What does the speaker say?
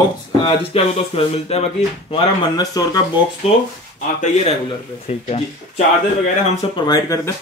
Box जिसके होता है उसके मिलता है, बाकी हमारा मन्नत स्टोर का बॉक्स तो आता ही है रेगुलर पे। ठीक है जी। चार्जर वगैरह हम सब प्रोवाइड करते हैं।